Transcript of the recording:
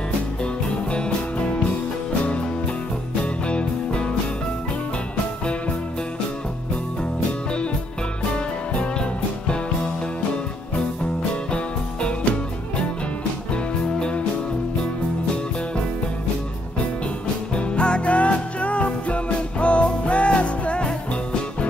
I got jump coming home last night.